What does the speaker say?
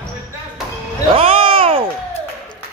Oh!